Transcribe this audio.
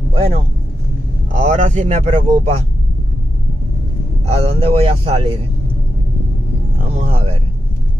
Bueno, ahora sí me preocupa. ¿A dónde voy a salir? Vamos a ver.